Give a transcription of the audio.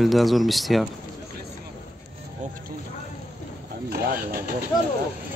2021.